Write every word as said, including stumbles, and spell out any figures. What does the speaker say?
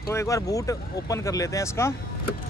तो एक बार boot open कर लेते हैं इसका।